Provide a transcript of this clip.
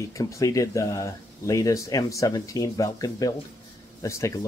Completed the latest M17 Valken build. Let's take a look.